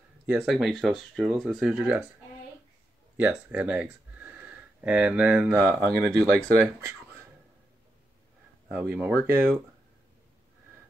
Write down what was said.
Yes, I can make toaster strudels as soon as you're dressed. Eggs. Yes, and eggs. And then I'm going to do legs today. That'll be my workout.